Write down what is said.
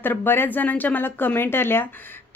तर बऱ्याच जणांच्या मला कमेंट आल्या.